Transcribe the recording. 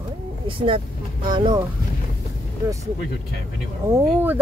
It's not, ano, there's We could camp anywhere. Oh,